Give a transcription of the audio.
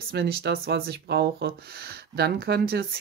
Mir nicht das, was ich brauche. Dann könnte es